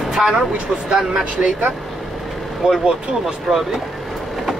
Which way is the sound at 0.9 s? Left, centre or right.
Centre.